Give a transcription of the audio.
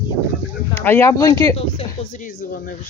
А яблуньки? То все позрізуване вже.